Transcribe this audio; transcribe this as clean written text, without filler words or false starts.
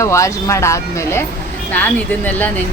Wash ಮಾಡಾದಮೇಲೆ ನಾನು ಇದನ್ನೆಲ್ಲ.